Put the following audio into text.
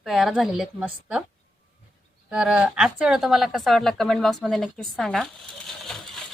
तयार झालेले आहेत मस्त. तर आजचा व्हिडिओ तुम्हाला कसा वाटला कमेंट बॉक्समध्ये नक्कीच सांगा.